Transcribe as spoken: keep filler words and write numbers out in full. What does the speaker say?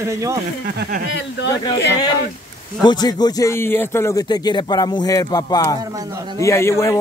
Señor. El dog. Cuchi, cuchi, y esto es lo que usted quiere para mujer, papá. Y ahí huevo.